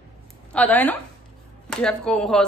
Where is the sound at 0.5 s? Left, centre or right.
Centre.